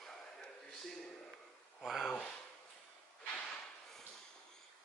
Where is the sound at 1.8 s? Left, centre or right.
Centre.